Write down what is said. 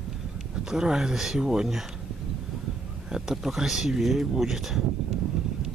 Вторая за сегодня. Это покрасивее будет.